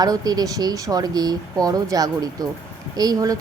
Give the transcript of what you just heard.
ভারতের সেই স্বর্গে কর জাগরিত। এই হলো।